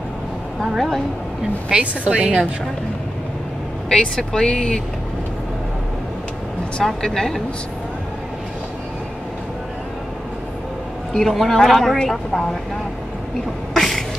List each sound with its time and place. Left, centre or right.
0.6 s a woman's voice: centre
1.7 s speech: centre
3.9 s speech: centre
6.8 s a woman's voice: centre
11.1 s speech: centre
13.7 s a sound: centre